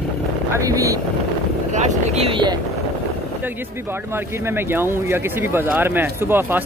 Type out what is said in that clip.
अभी भी रश लगी हुई है। तक जिस भी बाट मार्केट में मैं गया हूँ या किसी भी बाज़ार में सुबह फर्स्ट।